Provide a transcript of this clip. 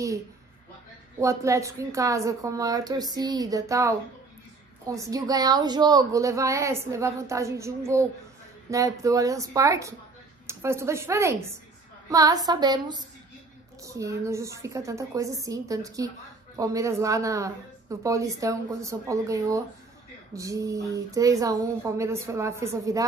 O Atlético em casa com a maior torcida e tal, conseguiu ganhar o jogo, levar vantagem de um gol, né, pro Allianz Parque, faz toda a diferença. Mas sabemos que não justifica tanta coisa assim, tanto que o Palmeiras lá no Paulistão, quando o São Paulo ganhou de 3-1, o Palmeiras foi lá, fez a virada.